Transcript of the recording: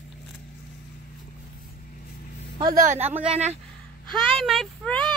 Hold on, I'm gonna... Hi, my friend!